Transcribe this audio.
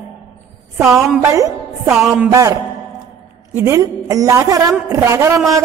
சாம்பல், சாம்பர். இதில் லகரம் ரகரமாக.